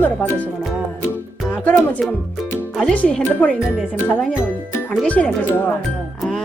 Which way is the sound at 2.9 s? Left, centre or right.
Centre.